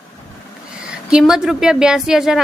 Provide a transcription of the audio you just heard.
કિંમત રૂપિયા 82,000.